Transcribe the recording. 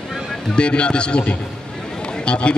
Debnath sporting आपकी।